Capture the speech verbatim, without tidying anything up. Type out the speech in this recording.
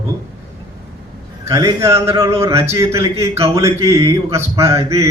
కళింగాంధ్రలో రచయితలకి, కవులకి ఒక స్ప ఇది.